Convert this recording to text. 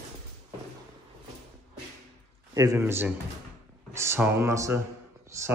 Evimizin saunası.